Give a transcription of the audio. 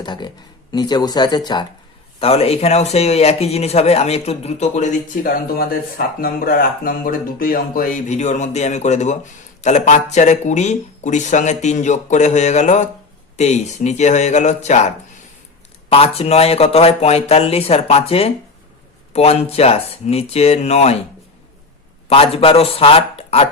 থাকে, নিচে বসে আছে 4। তাহলে এখানেও সেই ওই একই জিনিস হবে। আমি একটু দ্রুত করে দিচ্ছি, কারণ তোমাদের 7 নম্বর আর 8 নম্বরের দুটোই অঙ্ক এই ভিডিওর মধ্যেই আমি করে দেবো। তাহলে 5 4-এ 20, 20-র সঙ্গে 3 যোগ করে হয়ে গেল 23, নিচে হয়ে গেল 4। 5 9-এ কত হয়? 45, আর 5-এ 50, নিচে 9। 5 12 60, 8।